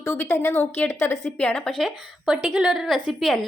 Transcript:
യൂട്യൂബിൽ തന്നെ നോക്കിയെടുത്ത റെസിപ്പിയാണ്, പക്ഷേ പെർട്ടിക്കുലർ റെസിപ്പി അല്ല.